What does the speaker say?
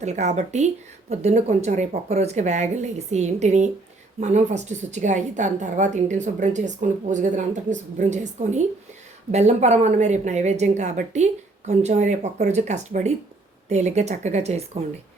కాబట్టి పొద్దున్న కొంచెం రేపు ఒక్కరోజుకి వేగం లేసి ఇంటిని మనం ఫస్ట్ శుచిగా అయ్యి దాని తర్వాత ఇంటిని శుభ్రం చేసుకొని పూజ గదిని అంతటిని శుభ్రం చేసుకొని బెల్లం పరమాన్నమే రేపు నైవేద్యం కాబట్టి కొంచెం రేపు ఒక్కరోజు కష్టపడి తేలిగ్గా చక్కగా చేసుకోండి.